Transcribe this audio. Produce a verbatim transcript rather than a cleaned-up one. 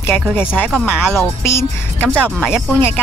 嘅，佢其實係一個馬路邊，咁就唔係一般嘅。